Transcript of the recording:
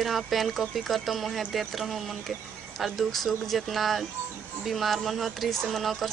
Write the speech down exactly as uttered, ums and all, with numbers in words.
रहा pen copy कर तो मोहे देत रहो मन के और दुख सुख जितना बीमार मन होत रही से मन।